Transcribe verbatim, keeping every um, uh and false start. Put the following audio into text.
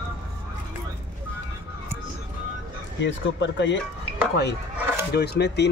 ये इसके ऊपर का ये कॉइल जो इसमें तीन।